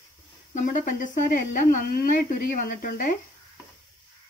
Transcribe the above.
നമ്മുടെ പഞ്ചസാര എല്ലാം നന്നായിട്ട് ഉരുകി വന്നിട്ടുണ്ട്.